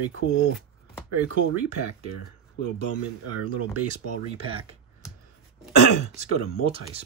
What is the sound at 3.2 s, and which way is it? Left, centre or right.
Speech, right.